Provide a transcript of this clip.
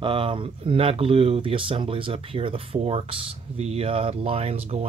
Not glue the assemblies up here, the forks, the lines going.